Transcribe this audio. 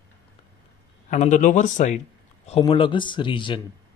And on the lower side, homologous region.